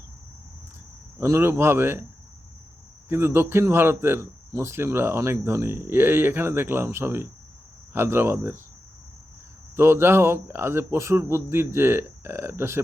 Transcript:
অনুরূপভাবে কিন্তু দক্ষিণ ভারতের মুসলিমরা অনেক ধনী। এই এখানে দেখলাম সবই হায়দ্রাবাদের। তো যা হোক, আজ পশুর বুদ্ধির যে এটা সে।